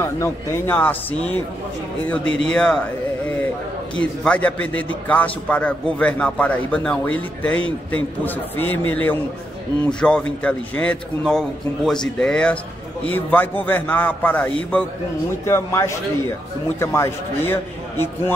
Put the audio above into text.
Não tenha assim, eu diria, que vai depender de Cássio para governar a Paraíba. Não, ele tem pulso firme, ele é um jovem inteligente, com boas ideias, e vai governar a Paraíba com muita maestria e com